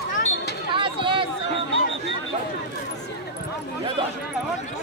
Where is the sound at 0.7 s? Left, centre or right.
Right.